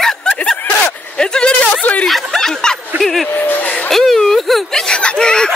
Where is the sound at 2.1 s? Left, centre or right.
Centre.